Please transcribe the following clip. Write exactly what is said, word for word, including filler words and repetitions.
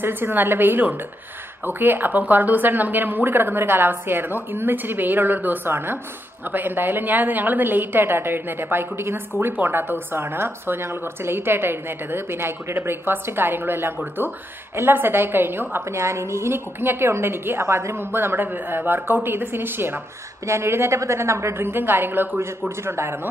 അനുസരിച്ച് ഇന്ന് നല്ല വെയിലുണ്ട്. ഓക്കെ, അപ്പം കുറേ ദിവസമായിട്ട് നമുക്കിങ്ങനെ മൂടി കിടക്കുന്ന ഒരു കാലാവസ്ഥയായിരുന്നു. ഇന്ന് ഇച്ചിരി വെയിലുള്ളൊരു ദിവസമാണ്. അപ്പോൾ എന്തായാലും ഞാൻ ഞങ്ങളിന്ന് ലേറ്റ് ആയിട്ടാട്ടോ എഴുന്നേറ്റത്. അപ്പോൾ ഐക്കുട്ടിക്ക് ഇന്ന് സ്കൂളിൽ പോകണ്ടാത്ത ദിവസമാണ്. സോ ഞങ്ങൾ കുറച്ച് ലേറ്റ് ആയിട്ടാണ് എഴുന്നേറ്റത്. പിന്നെ ഐക്കുട്ടിയുടെ ബ്രേക്ക്ഫാസ്റ്റും കാര്യങ്ങളും എല്ലാം കൊടുത്തു, എല്ലാം സെറ്റായി കഴിഞ്ഞു. അപ്പോൾ ഞാൻ ഇനി ഇനി കുക്കിംഗ് ഒക്കെ ഉണ്ട് എനിക്ക്. അപ്പോൾ അതിന് മുമ്പ് നമ്മുടെ വർക്കൗട്ട് ചെയ്ത് ഫിനിഷ് ചെയ്യണം. അപ്പോൾ ഞാൻ എഴുന്നേറ്റപ്പോൾ തന്നെ നമ്മുടെ ഡ്രിങ്കും കാര്യങ്ങളൊക്കെ കുടിച്ച് കുടിച്ചിട്ടുണ്ടായിരുന്നു.